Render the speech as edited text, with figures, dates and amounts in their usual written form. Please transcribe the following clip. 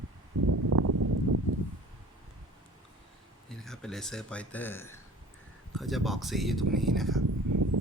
นี่นะครับเป็น laser pointer เขาจะบอกสีอยู่ตรงนี้นะครับ